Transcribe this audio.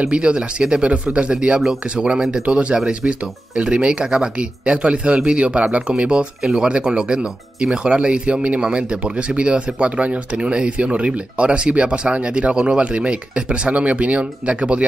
El vídeo de las 7 peores frutas del diablo que seguramente todos ya habréis visto. El remake acaba aquí. He actualizado el vídeo para hablar con mi voz en lugar de con Loquendo y mejorar la edición mínimamente porque ese vídeo de hace 4 años tenía una edición horrible. Ahora sí voy a pasar a añadir algo nuevo al remake, expresando mi opinión, ya que podría